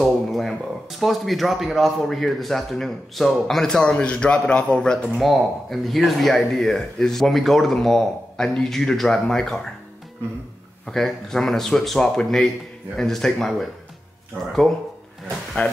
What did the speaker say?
Stolen the Lambo. Supposed to be dropping it off over here this afternoon. So I'm gonna tell him to just drop it off over at the mall. And here's the idea is when we go to the mall, I need you to drive my car. Okay? Because I'm gonna swip swap with Nate and just take my whip. All right. Cool? All right.